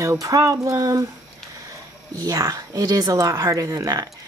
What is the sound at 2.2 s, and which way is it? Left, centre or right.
Speech, right.